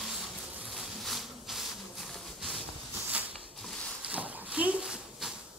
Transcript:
Por aquí.